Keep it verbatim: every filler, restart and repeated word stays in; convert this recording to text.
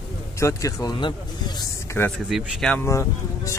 Cho'tki qilinib, kraska sepishganmi?